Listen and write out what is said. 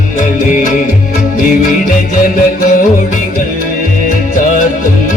ഇവിടെ ജനകോടികൾ ചാർത്തും.